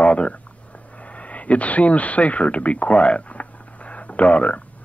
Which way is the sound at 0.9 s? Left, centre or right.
Left.